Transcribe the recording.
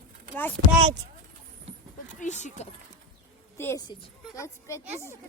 25 подписчиков. Тисяч. 25 тисяч.